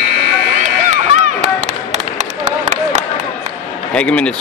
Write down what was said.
Hageman is